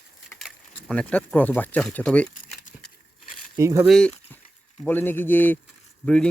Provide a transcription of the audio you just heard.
অনেকটা ক্রস বাচ্চা হচ্ছে। তবে এইভাবে বলে নাকি যে ব্রিডিং।